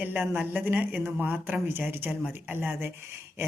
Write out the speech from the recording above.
എല്ലാം നല്ലതിന് എന്ന് മാത്രം വിചാരിച്ചാൽ മതി. അല്ലാതെ.